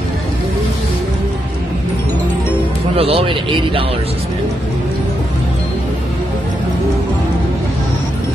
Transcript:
This one goes all the way to $80 this man.